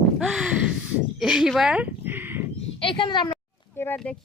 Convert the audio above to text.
এইবার এখানে আমরা এবার দেখি।